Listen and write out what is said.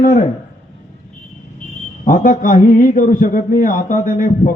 आहे. आता काहीही करू शकत नाही. आता त्याने.